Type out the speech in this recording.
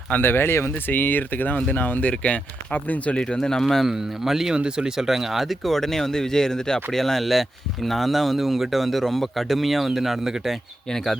அந்த வேலையை வந்து செய்யறதுக்கு தான் வந்து நான் வந்து இருக்கேன் அப்படின்னு சொல்லிட்டு வந்து நம்ம மல்லியும் வந்து சொல்கிறாங்க. அதுக்கு உடனே வந்து விஜய் இருந்துட்டு அப்படியெல்லாம் இல்லை, நான் தான் வந்து உங்ககிட்ட வந்து ரொம்ப கடுமையாக வந்து நடந்துக்கிட்டேன், எனக்கு அது.